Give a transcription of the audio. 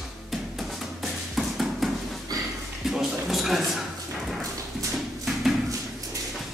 Потому что опускается.